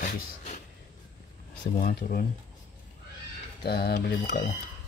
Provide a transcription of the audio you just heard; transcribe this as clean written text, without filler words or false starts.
Habis semua turun, kita boleh buka lah.